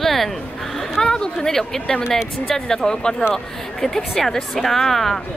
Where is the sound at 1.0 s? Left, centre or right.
Centre.